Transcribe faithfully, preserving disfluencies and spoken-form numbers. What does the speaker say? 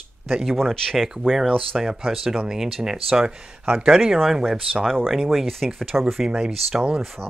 That you want to check where else they are posted on the internet. So uh, go to your own website or anywhere you think photography may be stolen from.